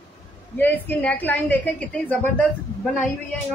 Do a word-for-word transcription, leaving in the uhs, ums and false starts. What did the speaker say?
ये इसकी neck line देखें कितनी ज़बरदस्त बनाई हुई है।